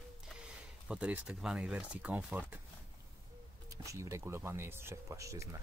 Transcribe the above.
Fotel jest w tak zwanej wersji Comfort, czyli regulowany jest w trzech płaszczyznach.